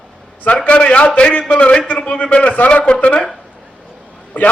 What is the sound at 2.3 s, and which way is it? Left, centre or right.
Speech, left.